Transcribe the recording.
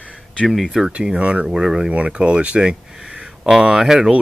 Jimny 1300, whatever you want to call this thing. I had an older